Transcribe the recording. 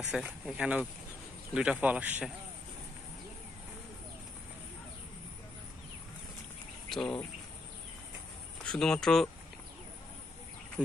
আছে, এখানেও দুইটা ফল আসছে। তো শুধুমাত্র।